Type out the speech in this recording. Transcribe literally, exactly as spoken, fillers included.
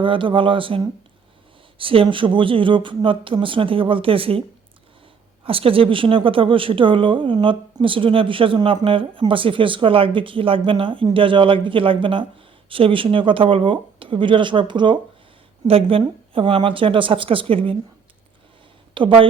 হয়তো ভালো আছেন। সিএম সবুজ, ইউরোপ, নর্থ মেসিডোনিয়া থেকে বলতেছি। আজকে যে বিষয় নিয়ে কথা বলবো সেটা হলো, নর্থ মেসিডোনিয়া ভিসার জন্য আপনার এম্বাসি ফেস করা লাগবে কি লাগবে না, ইন্ডিয়া যাওয়া লাগবে কি লাগবে না, সেই বিষয় নিয়ে কথা বলবো। তবে ভিডিওটা সবাই পুরো দেখবেন এবং আমার চ্যানেলটা সাবস্ক্রাইব করে দিবেন। তো ভাই।